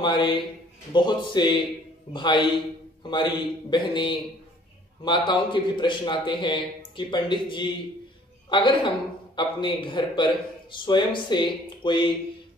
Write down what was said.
हमारे बहुत से भाई, हमारी बहनें, माताओं के भी प्रश्न आते हैं कि पंडित जी, अगर हम अपने घर पर स्वयं से कोई